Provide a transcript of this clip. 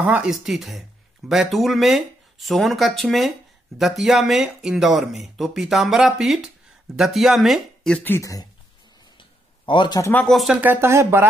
कहाँ स्थित है? बैतूल में, सोनकच्छ में, दतिया में, इंदौर में। तो पीताम्बरा पीठ दतिया में स्थित है। और छठवां क्वेश्चन कहता है,